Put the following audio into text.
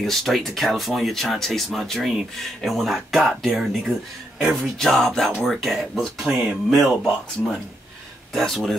Straight to California trying to chase my dream. And when I got there, nigga, every job that I work at was playing mailbox money. That's what